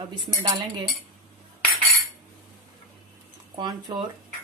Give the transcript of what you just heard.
अब इसमें डालेंगे कॉर्नफ्लोर।